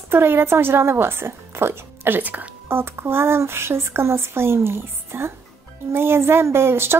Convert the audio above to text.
Z której lecą zielone włosy. Fuj, żyćko. Odkładam wszystko na swoje miejsce. I myję zęby.